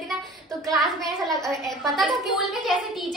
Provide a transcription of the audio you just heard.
ना, तो क्लास में ऐसा लग पता था स्कूल में जैसे टीचर।